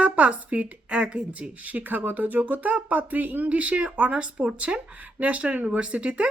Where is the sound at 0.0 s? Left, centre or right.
Right.